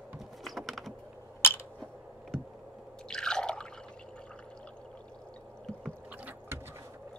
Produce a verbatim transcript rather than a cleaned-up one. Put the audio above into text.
(no speech)